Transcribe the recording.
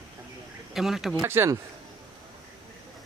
এমন একটা অ্যাকশন।